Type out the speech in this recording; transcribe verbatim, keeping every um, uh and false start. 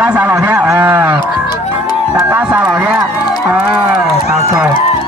Xa lò nhé, ờ, ta xa lò nhé, ờ, tao.